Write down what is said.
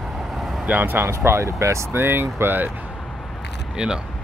Downtown is probably the best thing, but you know.